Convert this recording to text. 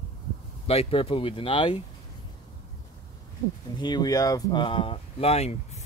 Light purple with an eye. And here we have lime.